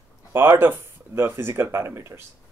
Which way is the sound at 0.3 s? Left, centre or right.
Right.